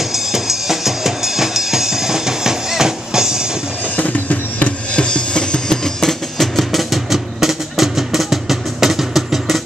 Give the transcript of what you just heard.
(no speech)